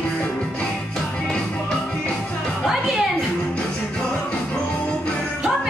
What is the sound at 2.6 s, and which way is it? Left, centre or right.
Music, centre.